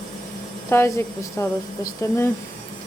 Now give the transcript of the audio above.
Тазик, поставила сюди штани.